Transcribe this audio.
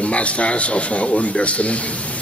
Masters of our own destiny.